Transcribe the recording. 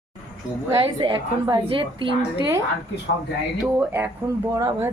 Guys এখন বাজে 3টে, তো এখন বড়া ভাজা।